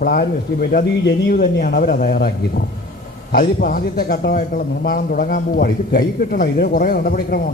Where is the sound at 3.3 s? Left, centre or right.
Left.